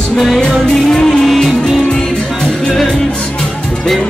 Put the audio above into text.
Mij jouw liefde niet gegund. Ben.